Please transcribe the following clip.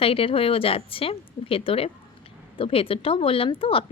সাইডের হয়েও যাচ্ছে ভেতরে। তো ভেতরটাও বললাম তো।